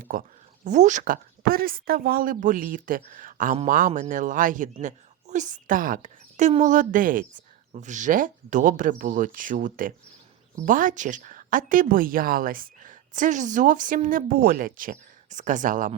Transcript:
Вушка переставали боліти, а мамине лагідне "ось так, ти молодець" вже добре було чути. "Бачиш, а ти боялась, це ж зовсім не боляче", сказала.